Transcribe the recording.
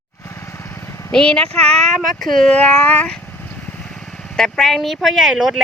นี่นะคะมะเขือ แต่แปลงนี้พ่อใหญ่ลด